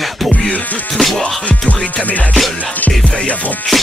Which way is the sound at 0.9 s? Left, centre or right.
Centre.